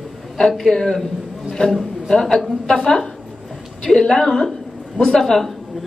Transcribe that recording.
Ak Tafa, tu es là, hein, Moustapha.